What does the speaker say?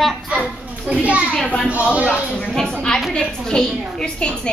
So you think she's gonna run all the rocks over. Okay, so I predict Kate. Here's Kate's name.